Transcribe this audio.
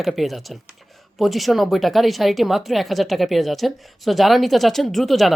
টাকা পেয়ে যাচ্ছেন। 2590 টাকার এই শাড়িটি মাত্র 1000 টাকা পেয়ে যাচ্ছেন। সো যারা নিতে চাচ্ছেন দ্রুত জানাবেন।